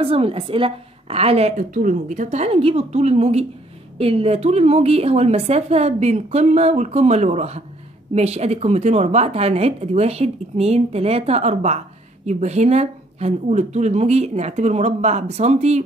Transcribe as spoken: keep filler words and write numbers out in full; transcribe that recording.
معظم الأسئلة على الطول الموجي. طب تعالى نجيب الطول الموجي. الطول الموجي هو المسافة بين قمة والقمة اللي وراها. ماشي، ادي قمتين ورا بعض، تعالى نعد، ادي واحد اتنين تلاتة أربعة. يبقى هنا هنقول الطول الموجي نعتبر مربع بسنتي.